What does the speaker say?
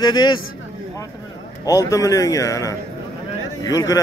Dedingiz? 6 millionga ana. Yo'l.